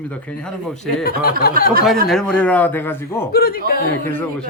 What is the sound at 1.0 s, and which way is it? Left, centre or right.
Speech, left.